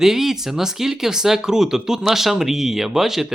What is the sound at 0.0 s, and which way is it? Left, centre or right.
Speech, centre.